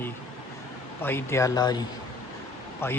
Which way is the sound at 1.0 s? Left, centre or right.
Centre.